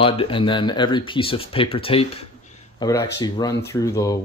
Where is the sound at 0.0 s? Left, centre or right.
Centre.